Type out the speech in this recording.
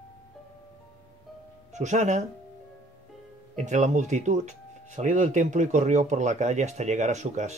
Susana, entre la multitud, salió del templo y corrió por la calle hasta llegar a su casa.